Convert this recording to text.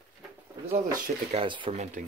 What is all this shit that guy's fermenting?